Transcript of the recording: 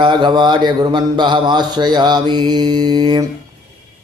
ராகவாரிய குருமன்பகமாஸ்ரயாமி.